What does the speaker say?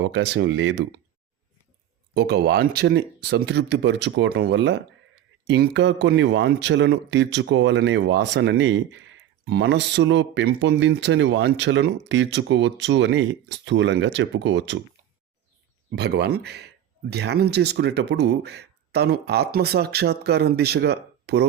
అవకాశం లేదు. ఒక వాంఛని సంతృప్తిపరుచుకోవటం వల్ల ఇంకా కొన్ని వాంఛలను తీర్చుకోవాలనే వాసనని మనస్సులో పెంపొందించని వాంఛలను తీర్చుకోవచ్చు అని స్థూలంగా చెప్పుకోవచ్చు. భగవాన్ ధ్యానం చేసుకునేటప్పుడు తాను ఆత్మసాక్షాత్కారం దిశగా.